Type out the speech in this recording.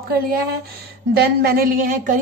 कर लिया है। Then मैंने लिए हैं करी।